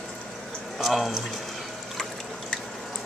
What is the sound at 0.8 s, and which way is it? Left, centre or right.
Speech, centre.